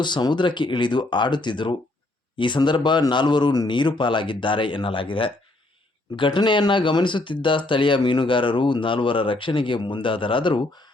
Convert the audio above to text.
ಸಮುದ್ರಕ್ಕೆ ಇಳಿದು ಆಡುತ್ತಿದ್ದರು. ಈ ಸಂದರ್ಭ ನಾಲ್ವರು ನೀರು ಪಾಲಾಗಿದ್ದಾರೆ ಎನ್ನಲಾಗಿದೆ. ಘಟನೆಯನ್ನ ಗಮನಿಸುತ್ತಿದ್ದ ಸ್ಥಳೀಯ ಮೀನುಗಾರರು ನಾಲ್ವರ ರಕ್ಷಣೆಗೆ ಮುಂದಾದರಾದರೂ.